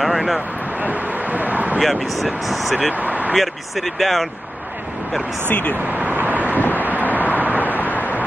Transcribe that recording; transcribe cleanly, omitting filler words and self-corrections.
Not right now. We gotta be seated. We gotta be seated down. We gotta be seated.